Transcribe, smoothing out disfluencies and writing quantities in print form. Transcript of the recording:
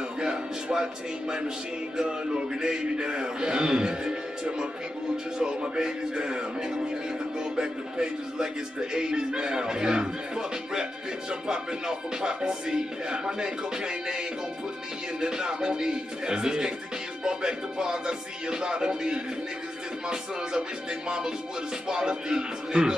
Yeah. SWAT team, my machine gun or grenade me down. Yeah. Nothing new to my people who just hold my babies down. Nigga, we need to go back to pages like it's the 80s now. Yeah. Fuck rap, bitch, I'm popping off a poppy seed. My name Cocaine, they ain't gon' put me in the nominees. Since gangsta years brought back the bars, I see a lot of me. Niggas is my sons, I wish they mamas would've swallowed these. Nigga.